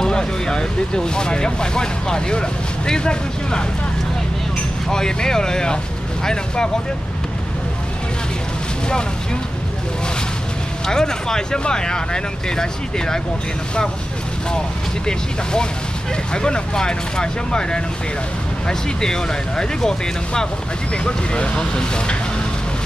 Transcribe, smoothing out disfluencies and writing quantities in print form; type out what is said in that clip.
来，你这哦，来200块200对了，这个再几箱来？哦，也没有了呀，来200块钱，要两箱。来个200先买啊，来两块，来四块，来五块，200块。哦，一块40块尔。来个200，200先买，来两块来，来四块哦来，来这五块200块，来这边阁一个。来，方程桥。